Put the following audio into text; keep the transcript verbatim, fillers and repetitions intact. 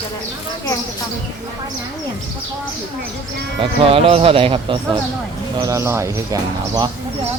แกงจะตำ ปลาคอโลเท่าไหร่ครับตัวสดโลละร้อยคือกันเอาบ่ เดี๋ยว